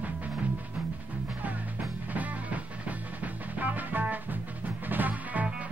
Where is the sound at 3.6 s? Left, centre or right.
Right.